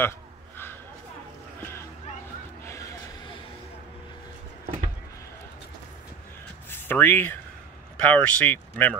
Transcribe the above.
Three power seat memory.